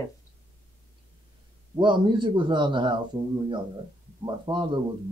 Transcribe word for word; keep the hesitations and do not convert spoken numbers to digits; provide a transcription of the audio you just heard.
Well, music was around the house when we were younger. My father was.